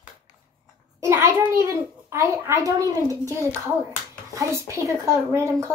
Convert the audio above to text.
And I don't even do the color. I just pick a color, random color.